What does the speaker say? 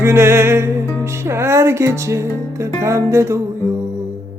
Güneş her gece tepemde doğuyor.